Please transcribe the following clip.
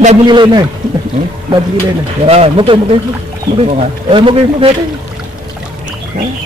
Đặt đi lên này. Đặt đi lên này. Rồi, múc đi, múc đi, múc đi. Múc đi, múc hết đi.